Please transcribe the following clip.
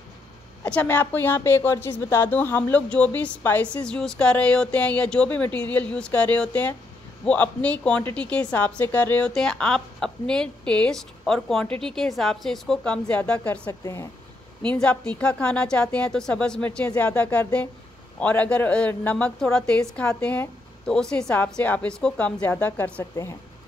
अच्छा, मैं आपको यहाँ पे एक और चीज़ बता दूँ, हम लोग जो भी स्पाइसेस यूज़ कर रहे होते हैं या जो भी मटेरियल यूज़ कर रहे होते हैं वो अपनी क्वांटिटी के हिसाब से कर रहे होते हैं। आप अपने टेस्ट और क्वांटिटी के हिसाब से इसको कम ज़्यादा कर सकते हैं। मीन्स आप तीखा खाना चाहते हैं तो सब्ज़ मिर्चें ज़्यादा कर दें, और अगर नमक थोड़ा तेज़ खाते हैं तो उस हिसाब से आप इसको कम ज़्यादा कर सकते हैं।